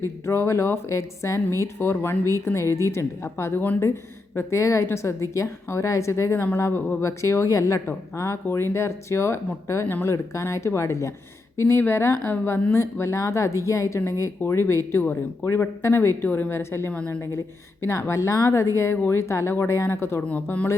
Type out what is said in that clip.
Withdrawal of eggs and meat for 1 week എന്ന് എഴുതിയിട്ടുണ്ട്. അപ്പോൾ അതുകൊണ്ട് പ്രത്യേകമായിട്ടും ശ്രദ്ധിക്കുക. ഒരാഴ്ചത്തേക്ക് നമ്മൾ ആ ഭക്ഷ്യയോഗ്യമല്ല കേട്ടോ. ആ കോഴീൻ്റെ ഇറച്ചിയോ മുട്ടയോ നമ്മൾ എടുക്കാനായിട്ട് പാടില്ല. പിന്നെ ഈ വിര വന്ന് വല്ലാതെ അധികമായിട്ടുണ്ടെങ്കിൽ കോഴി വെയിറ്റ് കുറയും. കോഴി പെട്ടെന്ന് വെയിറ്റ് കുറയും വിരശല്യം വന്നിട്ടുണ്ടെങ്കിൽ. പിന്നെ വല്ലാതെ അധികമായ കോഴി തല കുടയാനൊക്കെ തുടങ്ങും. അപ്പോൾ നമ്മൾ